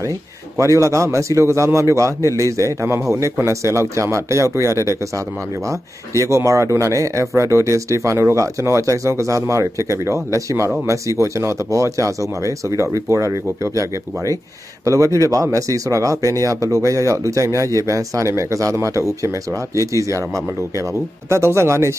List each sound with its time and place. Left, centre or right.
0.6 s speech: right